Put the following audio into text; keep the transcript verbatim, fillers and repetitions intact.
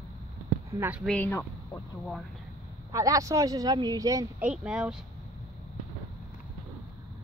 And that's really not what you want. At that size as I'm using, eight mils.